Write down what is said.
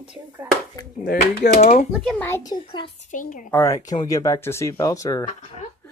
Two crossed fingers. There you go. Look at my two crossed fingers. All right, can we get back to seatbelts or?